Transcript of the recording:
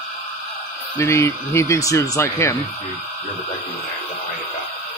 Then he thinks you're just like him. You're protecting the Ayaka.